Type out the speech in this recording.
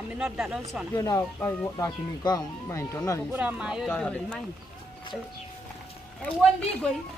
Mi nodda ɗon sona. Jooni a ɓay woɗɗaaki min ko am mahin toon nani. Ko ɓuran ma yo jooni mahin. E wondi goy.